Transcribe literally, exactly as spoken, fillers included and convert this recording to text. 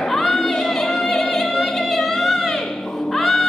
Ai, ai, ai, ai, ai, ai, ai!